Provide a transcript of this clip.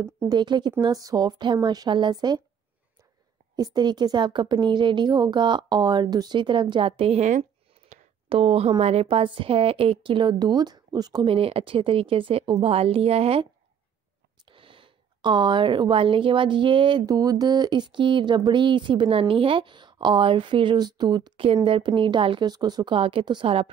देख ले कितना सॉफ्ट है माशाल्लाह से। इस तरीके से आपका पनीर रेडी होगा। और दूसरी तरफ जाते हैं तो हमारे पास है 1 किलो दूध, उसको मैंने अच्छे तरीके से उबाल लिया है। और उबालने के बाद ये दूध इसकी रबड़ी सी बनानी है और फिर उस दूध के अंदर पनीर डाल के उसको सुखा के तो सारा।